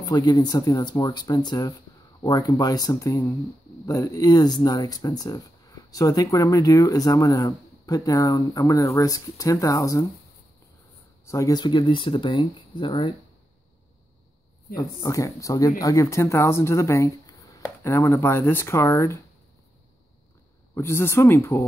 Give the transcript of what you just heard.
Hopefully getting something that's more expensive, or I can buy something that is not expensive. So I think what I'm going to do is I'm going to put down, I'm going to risk 10,000. So I guess we give these to the bank. Is that right? Yes. Okay, so I'll give 10,000 to the bank, and I'm going to buy this card, which is a swimming pool.